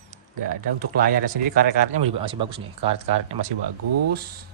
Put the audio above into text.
Nggak ada. Untuk layarnya sendiri karet-karetnya masih bagus nih. Karet-karetnya masih bagus.